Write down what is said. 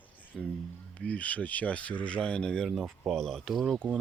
Більша часть урожаю, мабуть, впала. А того року вона.